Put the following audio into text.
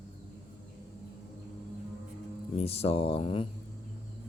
มีสอง